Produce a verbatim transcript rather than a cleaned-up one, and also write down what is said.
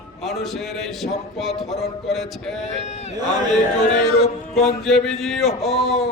মানুষের এই সম্পদ হরণ করেছে। আমি যদি রূপগঞ্জে বিজয়ী হই।